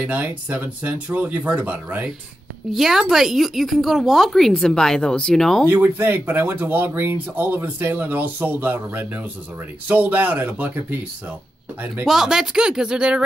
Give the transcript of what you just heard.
Night, 7 Central. You've heard about it, right? Yeah, but you can go to Walgreens and buy those, you know? You would think, but I went to Walgreens all over the state and they're all sold out of red noses already. Sold out at $1 a piece, so I had to make Well, that's good because they're there.